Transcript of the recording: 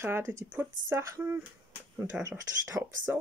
Gerade die Putzsachen und da ist auch der Staubsauger.